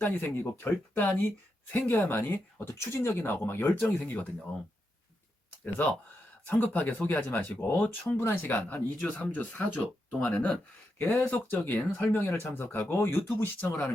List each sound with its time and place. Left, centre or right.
0.0 s speech: left
3.8 s speech: centre
5.6 s speech: left